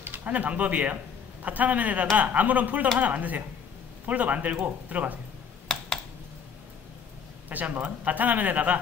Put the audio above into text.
하는 방법이에요. 바탕화면에다가 아무런 폴더를 하나 만드세요. 폴더 만들고 들어가세요. 다시 한번 바탕화면에다가.